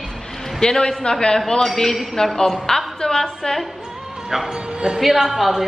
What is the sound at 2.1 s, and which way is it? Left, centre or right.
A man's voice, left.